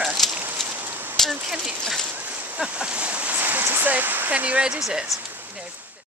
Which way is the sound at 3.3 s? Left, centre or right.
Right.